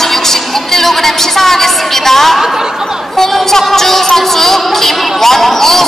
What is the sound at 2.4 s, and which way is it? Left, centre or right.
Speech, centre.